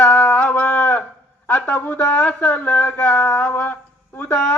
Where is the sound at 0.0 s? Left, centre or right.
Centre.